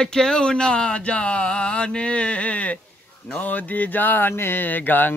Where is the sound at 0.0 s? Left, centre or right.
Centre.